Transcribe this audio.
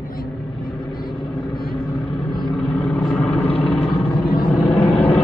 (no speech)